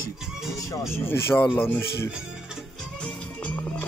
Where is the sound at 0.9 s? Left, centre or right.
Left.